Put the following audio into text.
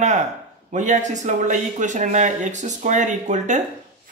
Y ஆக்சிஸில் உள்ள equation என்ன? X square equal to.